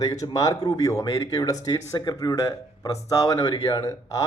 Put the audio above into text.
പ്രത്യേകിച്ച് mark Rubio, അമേരിക്കയുടെ state സെക്രട്ടറിയുടെ പ്രസ്താവന വരികയാണ്. ആ